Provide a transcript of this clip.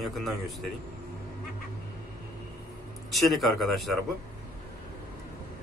Yakından göstereyim. Çelik arkadaşlar bu.